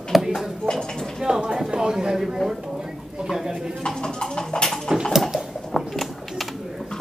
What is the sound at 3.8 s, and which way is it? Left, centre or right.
Clip-clop, centre.